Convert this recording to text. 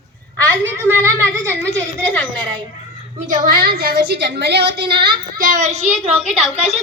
आज मी तुम्हाला माझं जन्मचरित्र सांगणार आहे. मी जेव्हा ज्या वर्षी जन्मले होते ना, त्या वर्षी एक रॉकेट अवकाशात.